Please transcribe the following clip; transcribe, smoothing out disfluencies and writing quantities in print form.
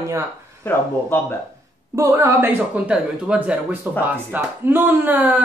Però boh, vabbè. Boh, no, vabbè, io sono contento che ho vinto 2-0, questo Infatti basta. Sì. Non.